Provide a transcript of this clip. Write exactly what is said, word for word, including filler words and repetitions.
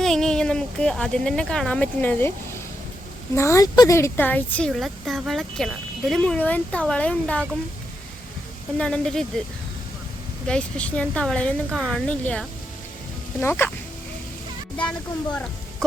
കഴിഞ്ഞ് കഴിഞ്ഞാൽ നമുക്ക് ആദ്യം തന്നെ കാണാൻ പറ്റുന്നത് നാൽപ്പതടി താഴ്ചയുള്ള തവളക്കിണർ. ഇതിൽ മുഴുവൻ തവളയുണ്ടാകും എന്നാണ് എന്റെ ഒരു ഇത് ഗൈസ്. പക്ഷെ ഞാൻ തവളേനൊന്നും കാണുന്നില്ല. നോക്കാം. ഇതാണ് കുമ്പോറം.